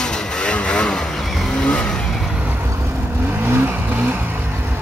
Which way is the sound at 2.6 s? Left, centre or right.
Right.